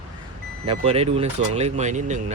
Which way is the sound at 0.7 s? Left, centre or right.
Centre.